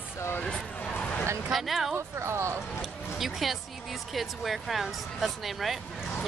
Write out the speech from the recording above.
So this is uncomfortable for all. You can't see these kids wear crowns. That's the name, right?